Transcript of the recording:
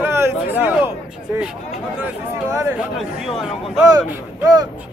Decisivo. Sí. Otro decisivo, dale. Otro decisivo, no contamos.